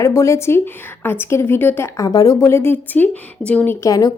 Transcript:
বলেছি, আজকের ভিডিওতে আবারও বলে দিচ্ছি যে উনি কেন।